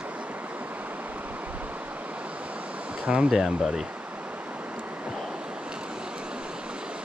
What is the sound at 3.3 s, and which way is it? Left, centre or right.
Speech, centre.